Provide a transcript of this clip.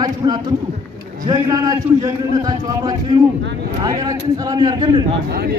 አትጡ። ጀግና ናችሁ። ጀግንነታችሁ አብሯችሁ ይኑር። ሀገራችን ሰላም ያርግልን።